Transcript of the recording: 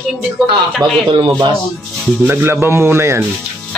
Hindi ko Bago ito lumabas. Naglaba muna yan.